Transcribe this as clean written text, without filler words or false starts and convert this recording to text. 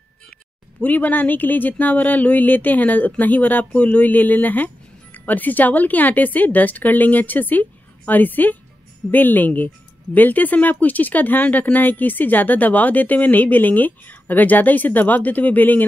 पूरी बनाने के लिए जितना बड़ा लोई लेते हैं ना, उतना ही बड़ा आपको लोई ले लेना है। और इसे चावल के आटे से डस्ट कर लेंगे अच्छे से और इसे बेल लेंगे। बेलते समय आपको इस चीज़ का ध्यान रखना है कि इसे ज़्यादा दबाव देते हुए नहीं बेलेंगे। अगर ज़्यादा इसे दबाव देते हुए बेलेंगे।